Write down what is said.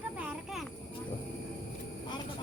പേരക്ക കാണിച്ചു. പേരക്ക.